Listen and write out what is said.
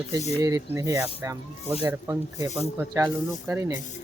થઈ ગયું એ રીતની છે. આપણે આમ વગર પંખે, પંખો ચાલુ ન કરીને.